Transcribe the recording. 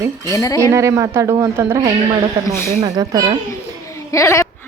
ಏನಾರೇ ಮಾತಾಡು ಅಂತಂದ್ರೆ ಹೆಂಗೆ ಮಾಡತ್ತಾರ ನೋಡ್ರಿ, ನಗತ್ತಾರ. ಹೇಳ.